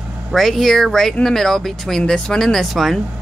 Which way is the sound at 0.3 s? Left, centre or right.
Centre.